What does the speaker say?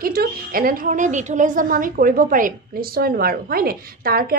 কিন্তু এনেধৰণে দি থ'লে জানো আমি কৰিব পাৰিম? নিশ্চয় নোৱাৰোঁ, হয়নে? তাৰ।